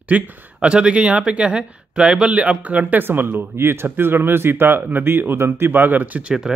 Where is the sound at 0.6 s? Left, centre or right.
Centre.